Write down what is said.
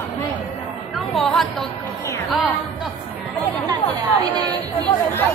拢无法度哦。等一下，彼个。